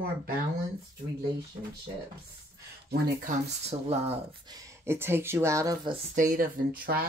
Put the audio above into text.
More balanced relationships when it comes to love. It takes you out of a state of entrapment.